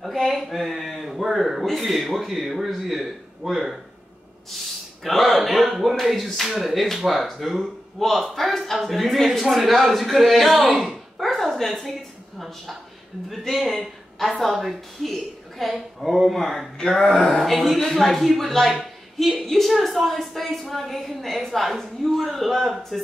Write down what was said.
Okay? Man, where? What kid? What kid? Where is he at? Where? Gone now. What made you sell the Xbox, dude? Well, first I was gonna If you needed $20, you could have asked me. First I was gonna take it to the pawn shop, but then I saw the kid. Okay. Oh my God. And he looked like he would like he. You should have saw his face when I gave him the Xbox. You would have loved to.